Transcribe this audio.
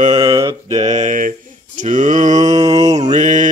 Birthday to.